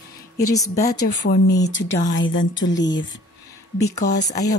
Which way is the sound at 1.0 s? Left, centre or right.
Left.